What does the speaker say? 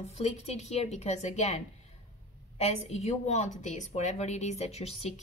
Conflicted here because, again, as you want this, whatever it is that you're seeking.